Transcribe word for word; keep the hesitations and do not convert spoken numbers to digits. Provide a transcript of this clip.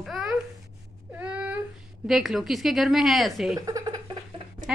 देख लो किसके घर में है ऐसे।